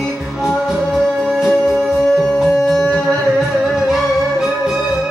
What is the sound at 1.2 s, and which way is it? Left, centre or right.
Music, centre.